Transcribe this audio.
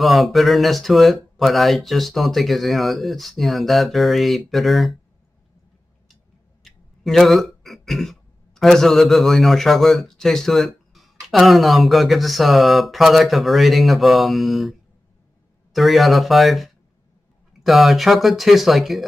Bitterness to it, but I just don't think it's, you know, that very bitter. Yeah, it has a little bit of, you know, chocolate taste to it. I don't know. I'm gonna give this product a rating of 3 out of 5. The chocolate tastes like